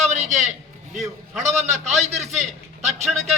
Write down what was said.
ಅವರಿಗೆ ನೀವು ಹಣವನ್ನು ಕಾಯ್ದಿರಿಸಿ ತಕ್ಷಣಕ್ಕೆ.